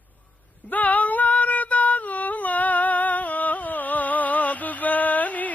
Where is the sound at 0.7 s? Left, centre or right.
Left.